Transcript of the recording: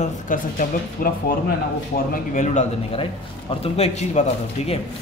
कर सकते हैं आप लोग, पूरा फॉर्मूला है ना, वो फॉर्मूला की वैल्यू डाल देने का, राइट। और तुमको एक चीज़ बताता हूँ, ठीक है।